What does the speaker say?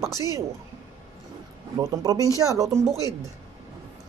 Paksiw. Lutong probinsya, lutong bukid.